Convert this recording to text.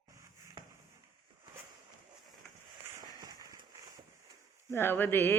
அதாவது.